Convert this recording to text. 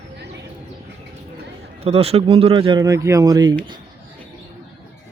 তো দর্শক বন্ধুরা, যারা নাকি আমার এই